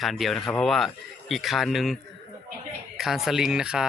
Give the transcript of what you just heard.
คานเดียวนะครับ เพราะว่าอีกคานหนึ่ง คานสลิงนะคะ